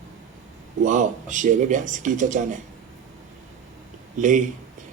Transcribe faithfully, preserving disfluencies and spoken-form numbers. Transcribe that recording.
Wow ရှယ်ပဲဗျာစကီကြကြနဲ့လေး။